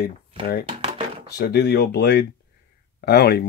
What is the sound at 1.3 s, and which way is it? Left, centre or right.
Speech, left.